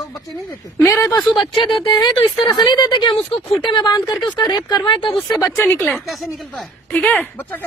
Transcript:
बच्चे नहीं देते? मेरे पशु बच्चे देते हैं तो इस तरह से नहीं देते कि हम उसको खूंटे में बांध करके उसका रेप करवाएं तब उससे बच्चे निकले। कैसे निकलता है? ठीक है। बच्चा।